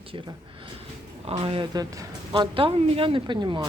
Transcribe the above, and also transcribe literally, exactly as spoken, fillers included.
Квартира. А этот, а там я не понимаю.